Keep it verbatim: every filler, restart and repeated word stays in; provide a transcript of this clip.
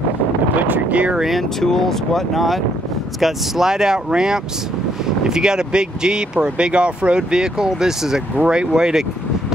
to put your gear in, tools, whatnot. It's got slide out ramps. If you got a big Jeep or a big off-road vehicle, this is a great way to